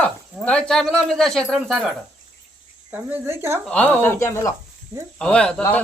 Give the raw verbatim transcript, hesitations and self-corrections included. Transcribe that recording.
તમે ચા મેલો, અમે જાય ક્ષેત્રમાં સાર વાટો. તમે જઈ કે? હા. તમે ત્યાં મેલો. હવે તો.